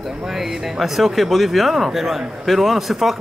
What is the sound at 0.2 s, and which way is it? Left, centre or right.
Speech, centre.